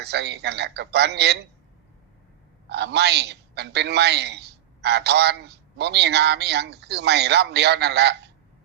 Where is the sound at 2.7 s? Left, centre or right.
Right.